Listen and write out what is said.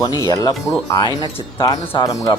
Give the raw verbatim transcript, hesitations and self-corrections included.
ఎల్లప్పుడూ ఆయన చిత్తానుసారముగా.